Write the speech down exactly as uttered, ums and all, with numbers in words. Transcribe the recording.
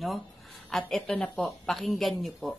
No? At ito na po, pakinggan niyo po.